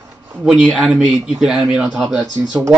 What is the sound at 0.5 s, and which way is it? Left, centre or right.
Speech, centre.